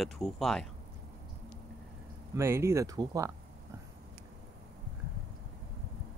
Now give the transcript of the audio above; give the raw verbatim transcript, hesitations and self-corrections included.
图画呀，美丽的图画。